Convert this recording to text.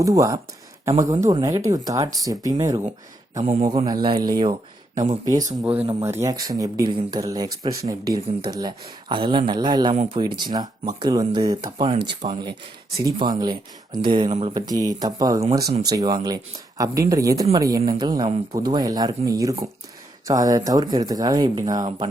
பொதுவாக நமக்கு வந்து ஒரு நெகட்டிவ் தாட்ஸ் எப்பயுமே இருக்கும். நம்ம முகம் நல்லா இல்லையோ, நம்ம பேசும்போது நம்ம ரியாக்ஷன் எப்படி இருக்குன்னு தெரில, எக்ஸ்ப்ரெஷன் எப்படி இருக்குன்னு தெரில, அதெல்லாம் நல்லா இல்லாமல் போயிடுச்சுன்னா மக்கள் வந்து தப்பாக நினச்சிப்பாங்களே, சிரிப்பாங்களே, வந்து நம்மளை பற்றி தப்பாக விமர்சனம் செய்வாங்களே அப்படின்ற எதிர்மறை எண்ணங்கள் நம் பொதுவாக எல்லாருக்குமே இருக்கும். ஸோ அதை தவிர்க்கிறதுக்காக இப்படி நான்.